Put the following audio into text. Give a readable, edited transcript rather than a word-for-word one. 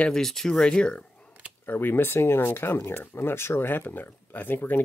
Have these two right here. Are we missing an uncommon here? I'm not sure what happened there. I think we're going to